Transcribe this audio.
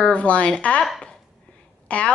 Curved line up, out.